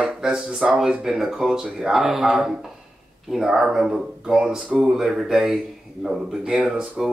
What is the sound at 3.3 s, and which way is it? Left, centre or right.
Speech, centre.